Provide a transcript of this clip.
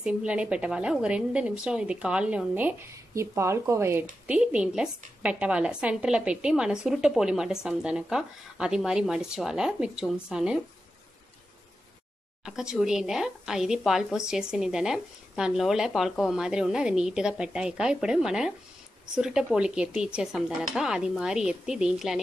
సిమ్లోనే పెట్టవాలి. ఒక 2 నిమిషం ఇది కాలిన ఉండే ఈ పాల్కోవా ఎత్తి దీంట్లో పెట్టవాలి. సెంటర్లో పెట్టి మన సురుట పోలి మడుస్తాం దనక అది మరి మడిచేవాళ్ళ. మీకు చూసాను అక్క చూడండి, ఇది పాలు పోసి చేసిందనే దానిలో పాల్కోవా మాదిరి ఉన్న అది నీట్గా పెట్టాక ఇప్పుడు మన సురుట పోలికి ఎత్తి ఇచ్చేసాం దనక అది మారి ఎత్తి దీంట్లోనే.